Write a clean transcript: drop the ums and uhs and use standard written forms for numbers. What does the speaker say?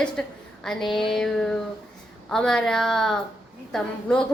અને અમારા તમ બ્લોગ.